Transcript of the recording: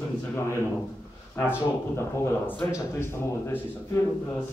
Utakmica je bila na jednu loptu. Nas je ovog puta pogodovala sreća, to isto moglo desiti sa.